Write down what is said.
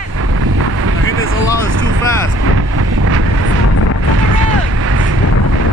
I think this a lot is too fast.